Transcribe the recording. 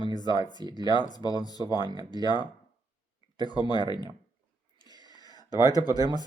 Гармонізації, для збалансування, для тихомирення. Давайте подивимося.